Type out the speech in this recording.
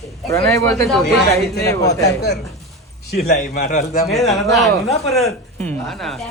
प्रणय बोलतो छोटी साईज नाही बोलताय. शिलाई मारायला नाही झाला तर आणू ना परत. हा ना.